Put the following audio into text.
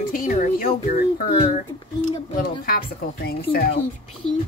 Container of yogurt per little popsicle thing, so.